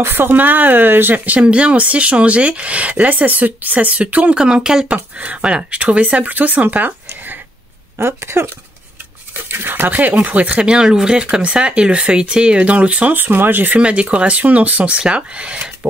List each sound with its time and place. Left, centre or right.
0.0 s speech: right; by 4.8 s centre
4.8 s speech: right
8.0 s speech: right
9.5 s speech: right
10.7 s speech: centre; by 13.7 s right
13.7 s speech: right